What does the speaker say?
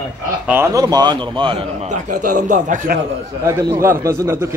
Normal normal أنا ما ضحك تاع رمضان، ضحك هذا اللي مغارف ما زلنا دوك.